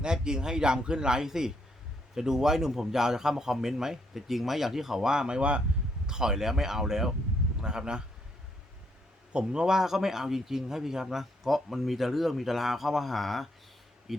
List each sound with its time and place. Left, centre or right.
0.0 s a man's voice: centre
5.4 s a man's voice: right
6.1 s a man's voice: centre
9.3 s a man's voice: right; by 14.2 s centre